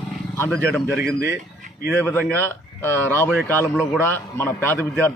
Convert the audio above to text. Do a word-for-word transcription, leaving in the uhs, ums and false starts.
అందజేయడం జరిగింది. ఇదే విధంగా రాబోయే కాలంలో కూడా మన పేద విద్యార్థులు.